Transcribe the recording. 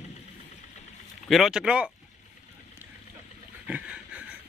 Piro cekruk?